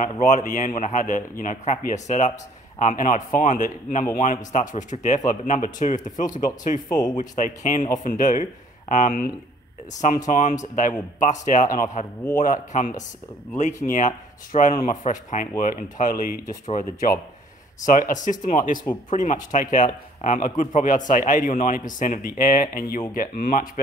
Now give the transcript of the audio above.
Right at the end when I had the, you know, crappier setups, and I'd find that number one, it would start to restrict airflow, but number two, if the filter got too full, which they can often do, sometimes they will bust out, and I've had water come leaking out straight onto my fresh paintwork and totally destroy the job. So a system like this will pretty much take out a good, probably I'd say 80 or 90% of the air, and you'll get much better.